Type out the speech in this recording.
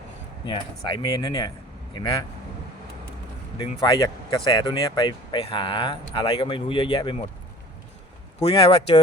เนี่ยสายเมนนะเนี่ยเห็นไหม ดึงไฟจากกระแสตัวนี้ไปหาอะไรก็ไม่รู้เยอะแยะไปหมด พูดง่ายว่าเจอ